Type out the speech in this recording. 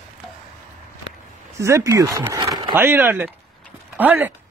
Siz hep yiyorsunuz. Hayır Arlet. Arlet.